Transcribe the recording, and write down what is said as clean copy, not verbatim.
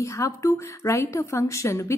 We have to write a function which